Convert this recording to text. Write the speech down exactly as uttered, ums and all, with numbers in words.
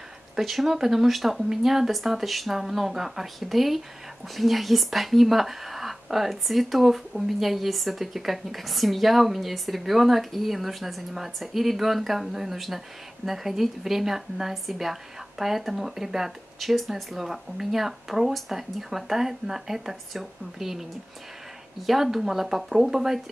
Почему? Потому что у меня достаточно много орхидей, у меня есть помимо цветов, у меня есть все-таки как-никак семья, у меня есть ребенок, и нужно заниматься и ребенком, ну и нужно находить время на себя. Поэтому, ребят, честное слово, у меня просто не хватает на это все времени. Я думала попробовать.